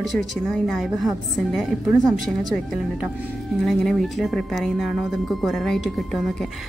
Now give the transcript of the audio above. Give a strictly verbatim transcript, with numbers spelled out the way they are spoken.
ചോദിച്ചിരുന്നു ഈ നൈവ് ഹബ്സിന്റെ എപ്പോഴും സംശയങ്ങൾ ചോദിക്കലുണ്ട് കേട്ടോ, നിങ്ങളെങ്ങനെ വീട്ടിൽ പ്രിപ്പയർ ചെയ്യുന്നതാണോ, അത് നമുക്ക് കൊറിയറായിട്ട് കിട്ടുമോ എന്നൊക്കെ.